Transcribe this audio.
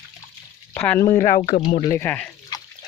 ผ่านมือเราเกือบหมดเลยค่ะ